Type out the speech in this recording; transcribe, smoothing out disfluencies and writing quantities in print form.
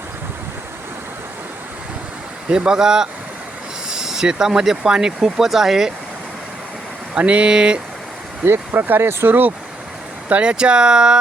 हे बघा, शेतामध्ये पाणी खूपच आहे आणि एक प्रकारे स्वरूप तळ्याच्या.